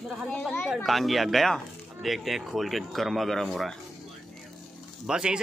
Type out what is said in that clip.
कहाँ गया गया, अब देखते हैं खोल के, गर्मा गर्म हो रहा है। बस यहीं से।